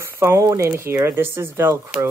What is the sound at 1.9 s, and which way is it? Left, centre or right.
Speech, centre.